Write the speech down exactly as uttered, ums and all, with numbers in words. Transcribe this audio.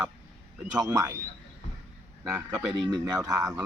เป็นช่องใหม่ นะก็เป็นอีกหนึ่งแนวทาง